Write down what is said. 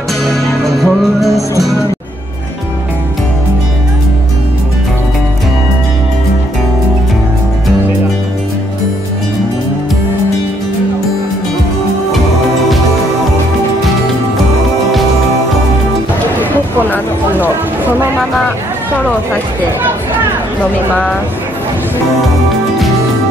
ココナッツのそのままストローさして飲みます。